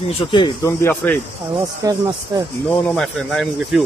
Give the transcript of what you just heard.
It's okay. Don't be afraid. I was scared, master. No, no, my friend. I am with you.